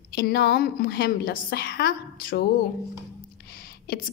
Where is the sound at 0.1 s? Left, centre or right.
Left.